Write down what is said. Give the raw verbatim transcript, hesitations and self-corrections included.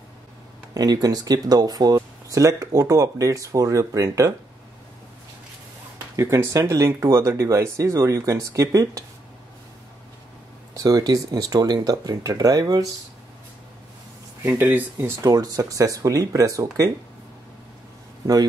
And you can skip the offer. Select auto updates for your printer. You can send link to other devices or you can skip it. So it is installing the printer drivers. Printer is installed successfully. Press OK. Now you